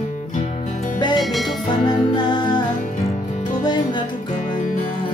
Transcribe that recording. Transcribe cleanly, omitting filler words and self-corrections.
Baby tufanana, tubenga tugabana.